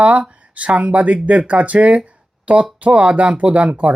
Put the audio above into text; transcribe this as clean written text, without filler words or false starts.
সাংবাদিকদের কাছে তথ্য আদান প্রদান করা।